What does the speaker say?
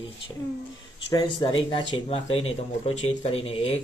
છે. સ્ટુડન્ટ્સ, દરેકના છેદમાં કંઈ નહીં તો મોટો છેદ કરીને એક.